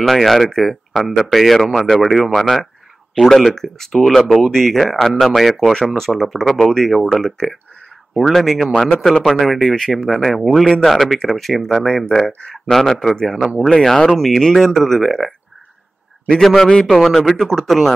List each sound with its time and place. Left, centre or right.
0.0 s speech: centre
8.7 s a man's voice: left
9.2 s speech: centre
10.0 s speech: centre
12.3 s a man's voice: left
12.7 s speech: centre